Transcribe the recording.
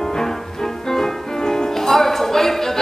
Hard to wait.